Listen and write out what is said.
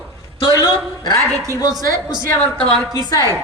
তো ওই লোক রাগে কি বলছে, কুচিয়া মানতে আমি কি চাই?